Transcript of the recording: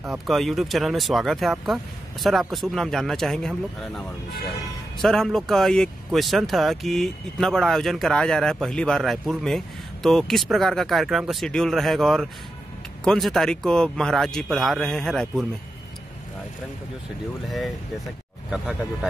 आपका YouTube channel में स्वागत है आपका। सर, आपका शुभ नाम जानना चाहेंगे हम लोग। मेरा नाम अरुण मिश्रा है। सर, हम लोग का ये क्वेश्चन था कि इतना बड़ा आयोजन कराया जा रहा है पहली बार रायपुर में, तो किस प्रकार का कार्यक्रम का शेड्यूल रहेगा और कौन से तारीख को महाराज जी पधार रहे हैं रायपुर में? कार्यक्रम का जो शेड्यूल है, जैसा कि कथा का जो